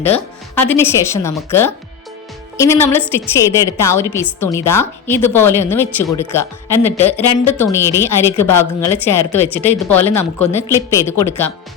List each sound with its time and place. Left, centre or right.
0.0 s a woman's voice: centre
6.9 s speech: left
7.6 s a woman's voice: centre